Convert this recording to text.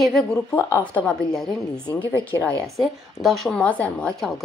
KV qrupu avtomobillərin lizinqi və kirayəsi, daşınmaz əmlak alqı.